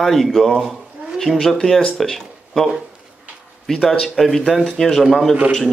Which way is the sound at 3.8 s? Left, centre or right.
Centre.